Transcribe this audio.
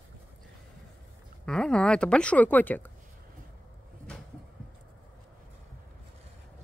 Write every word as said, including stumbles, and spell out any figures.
Ага, это большой котик.